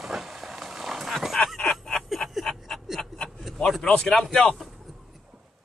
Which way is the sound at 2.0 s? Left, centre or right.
Centre.